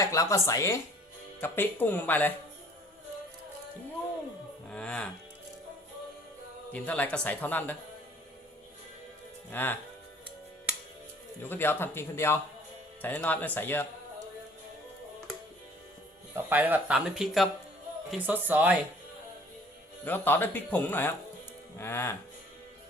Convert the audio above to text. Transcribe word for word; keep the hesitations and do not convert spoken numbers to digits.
กเราก็ใส่ กะปิกุ้งลงไปเลย อ่า กินเท่าไหร่ก็ใส่เท่านั้นนะ อ่า อยู่คนเดียวทำกินคนเดียว ใส่น้อยๆไม่ใส่เยอะ ต่อไปแล้วก็ตามด้วยพริกครับพริกสดซอย แล้วก็ต่อด้วยพริกผงหน่อยครับ อ่า